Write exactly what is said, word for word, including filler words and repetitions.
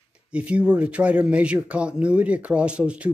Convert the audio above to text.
If you were to try to measure continuity across those two